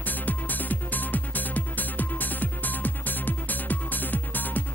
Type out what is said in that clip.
(no speech)